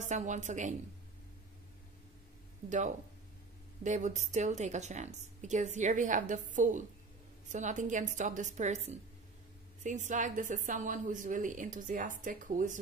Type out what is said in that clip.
Them once again. Though they would still take a chance, because here we have the Fool, so nothing can stop this person. Seems like this is someone who is really enthusiastic, who is